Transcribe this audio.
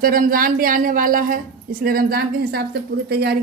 तो रमज़ान भी आने वाला है, इसलिए रमज़ान के हिसाब से पूरी तैयारी।